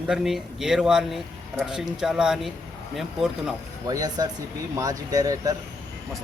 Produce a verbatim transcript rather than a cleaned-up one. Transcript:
అందరినీ గేర్వాల్ని రక్షించాలా అని మేము కోరుతున్నాం. వైఎస్ఆర్సీపీ మాజీ డైరెక్టర్.